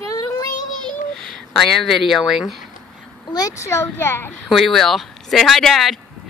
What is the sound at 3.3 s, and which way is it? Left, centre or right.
Speech, left.